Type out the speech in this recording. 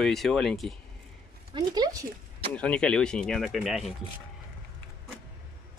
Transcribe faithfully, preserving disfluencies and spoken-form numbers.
Веселенький. Он не колючий? Он не колюченький, он такой мягенький.